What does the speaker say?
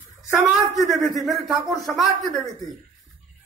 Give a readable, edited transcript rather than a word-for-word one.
समाज की बीवी थी, मेरे ठाकुर समाज की बीवी थी।